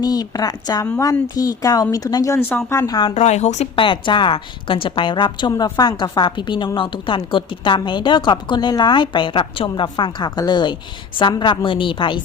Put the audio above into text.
นี่ประจำวันที่ 9 มิถุนายน 2568 จ้าก่อนจะไปรับชมรับฟังกับฝากพี่ๆน้องๆทุกท่านกดติดตามให้เด้อขอบพระคุณหลายๆ ไปรับชมรับฟังข่าวกันเลยสำหรับมื้อนี้ภาคอี